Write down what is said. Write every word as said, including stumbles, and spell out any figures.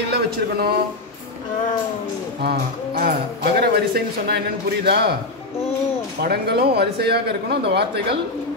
வச்சிருக்கணும். ஆ ஆ அகர வரிசைன்னு சொன்னா என்னன்னு புரியுதா? படங்களும் வரிசையாக இருக்கணும், அந்த வார்த்தைகள்.